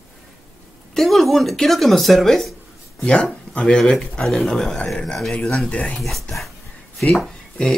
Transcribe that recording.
Tengo algún... Quiero que me observes, ¿ya? A ver, a ver, a mi ayudante, ahí ya está. ¿Sí?